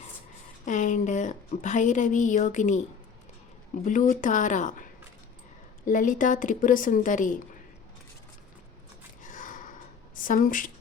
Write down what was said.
And Bhairavi Yogini, blue Tara, Lalitha Tripura Sundari.